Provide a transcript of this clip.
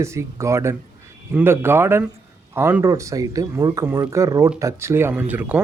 Garden. இந்த garden on road site, முழுக்க முழுக்க ரோட் டச்லேயே அமைஞ்சிருக்கும்.